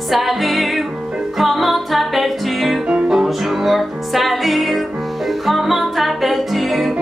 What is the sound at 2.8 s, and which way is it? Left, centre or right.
Music, centre.